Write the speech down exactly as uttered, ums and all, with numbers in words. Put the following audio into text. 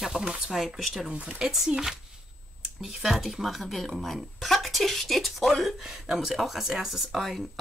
Ich habe auch noch zwei Bestellungen von Etsy, die ich fertig machen will, und mein Packtisch steht voll. Da muss ich auch als erstes ein.